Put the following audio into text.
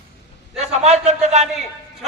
जे समाजकंटकांनी.